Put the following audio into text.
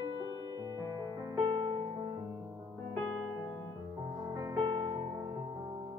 (no speech)